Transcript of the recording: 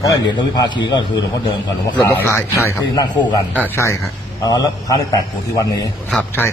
เพราะไอ้เหรียญทวิภาคีก็คือหลวงพ่อเดิมกับหลวงพ่อ หลวงพ่อคล้ายใช่ครับ ที่นั่งคู่กัน ใช่ครับ อ๋อแล้วพระได้แตกกูที่วันนี้ ครับใช่